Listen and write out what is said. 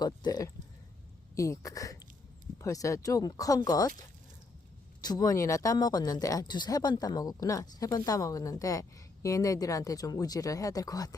것들, 이 벌써 좀 큰 것 두 번이나 따먹었는데, 아, 두세 번 따먹었구나. 세 번 따먹었는데 얘네들한테 좀 의지를 해야 될 것 같아요.